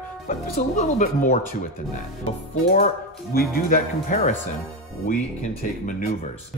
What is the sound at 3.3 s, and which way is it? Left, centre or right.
Speech, left.